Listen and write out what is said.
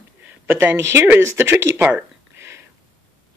But then here is the tricky part.